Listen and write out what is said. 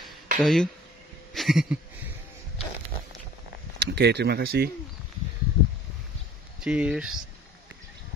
Ayo. Oke, terima kasih. Cheers.